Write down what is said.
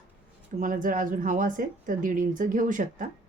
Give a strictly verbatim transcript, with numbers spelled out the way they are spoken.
तुम्हाला जर अजून हवं असेल तर दीड इंच घेऊ शकता.